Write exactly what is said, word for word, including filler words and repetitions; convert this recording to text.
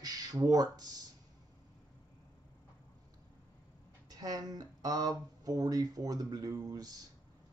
Schwartz. ten of forty for the Blues.